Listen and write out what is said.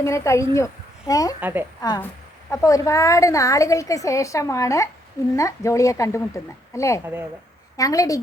ഇങ്ങനെ കഴിഞ്ഞു. അതെ. അപ്പോൾ ഒരുപാട് നാളുകൾക്ക് ശേഷമാണ് ഇന്ന് ജോളിയെ കണ്ടുമുട്ടുന്നത് അല്ലേ? അതെ അതെ. ഞങ്ങൾ.